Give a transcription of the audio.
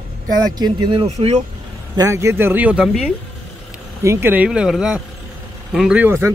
Cada quien tiene lo suyo. Vean aquí este río también. Increíble, ¿verdad? Un río bastante.